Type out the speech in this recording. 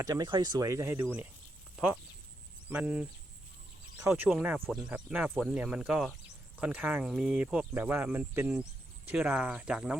จะไม่ค่อยสวยจะให้ดูเนี่ย เพราะ มัน เข้าช่วงหน้าฝนครับ หน้าฝนเนี่ยมันก็ค่อนข้างมีพวกแบบว่ามันเป็นเชื้อราจากน้ำ